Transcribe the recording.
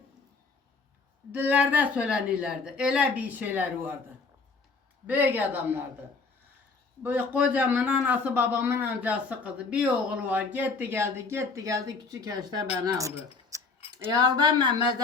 Dillerde söylenirlerdi. Öyle bir şeyler vardı. Büyük adamlardı. Bu kocamın anası babamın amcası kızı. Bir oğlu var. Gitti geldi, gitti geldi. Küçük yaşta beni aldı. E aldı ama.